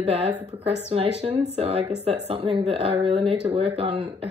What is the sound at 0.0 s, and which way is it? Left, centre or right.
A woman's voice, right.